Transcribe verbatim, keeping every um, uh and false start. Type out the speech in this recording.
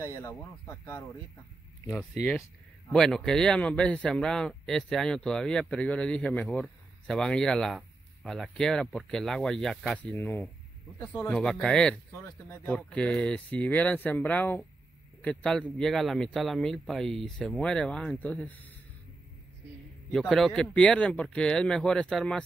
Y el abono está caro ahorita. Así es. Bueno, queríamos ver si sembraban este año todavía, pero yo le dije mejor se van a ir a la, a la quiebra porque el agua ya casi no, no va a este mes, caer. Solo este mes de porque si hubieran sembrado, ¿qué tal llega a la mitad la milpa y se muere, va? Entonces, sí. Yo creo que pierden porque es mejor estar más.